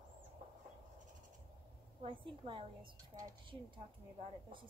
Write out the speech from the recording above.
Well, I think Myleah subscribed. She didn't talk to me about it, but she